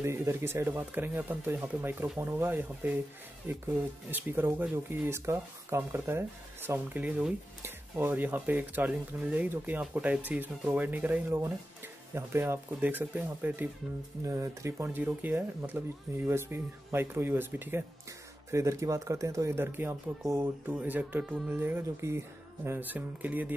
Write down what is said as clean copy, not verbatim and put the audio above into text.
इधर की साइड बात करेंगे अपन तो यहाँ पे माइक्रोफोन होगा, यहाँ पे एक स्पीकर होगा जो कि इसका काम करता है साउंड के लिए जो भी, और यहाँ पे एक चार्जिंग पिन मिल जाएगी जो कि आपको टाइप सी इसमें प्रोवाइड नहीं कराई इन लोगों ने। यहाँ पे आपको देख सकते हैं यहाँ पे 3.0 की है, मतलब USB, micro USB, ठीक है। फिर इधर की बात करते हैं तो इधर की आपको ejector tool मिल जाएगा जो कि सिम के लिए दिया।